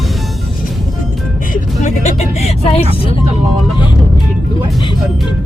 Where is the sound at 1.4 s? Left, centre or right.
Left.